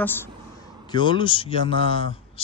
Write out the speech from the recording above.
Και όλους για να